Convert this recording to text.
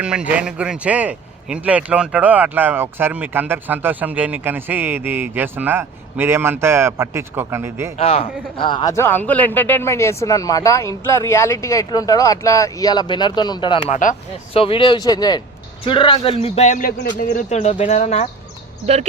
చేయని గురించే ఇంట్లో ఎట్లా ఉంటాడో అట్లా ఒకసారి మీకు అందరికి సంతోషం చేయని అనేసి ఇది చేస్తున్నా. మీరేమంతా పట్టించుకోకండి ఇది. అదే అంకుల్ ఎంటర్టైన్మెంట్ చేస్తున్నా అనమాట. ఇంట్లో రియాలిటీగా ఎట్లుంటాడో అట్లా ఇవాళ బెనర్తో ఉంటాడు అనమాట. సో వీడియో చూసి ఎంజాయ్ చేయండి. చూడరు అంకుల్, మీ భయం లేకుండా ఎట్లా తిరుగుతుండో బెనరనా. దొరికి.